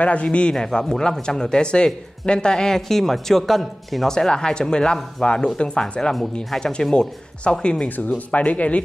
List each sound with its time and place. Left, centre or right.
0.0 s speech: left
8.3 s speech: left